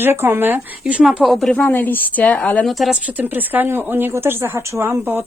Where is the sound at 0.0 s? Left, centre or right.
Right.